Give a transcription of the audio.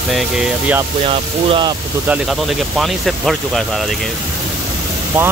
कि अभी आपको यहाँ पूरा सूरत दिखाता हूँ। देखिए पानी से भर चुका है सारा, देखिए।